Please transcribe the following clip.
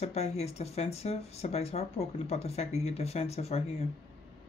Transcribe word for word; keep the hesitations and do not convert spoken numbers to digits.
Somebody here is defensive. Somebody's heartbroken about the fact that you're defensive right here.